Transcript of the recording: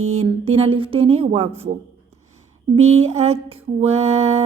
তিন আলিফ টেনে ওয়াকফ। বিআকওয়াবিন।